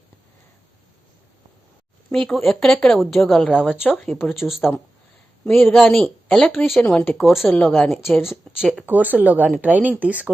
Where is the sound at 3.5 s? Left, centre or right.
Centre.